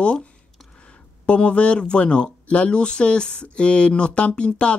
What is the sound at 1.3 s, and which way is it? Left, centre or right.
Speech, left.